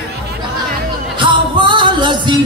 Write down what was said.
Hào hoa là gì?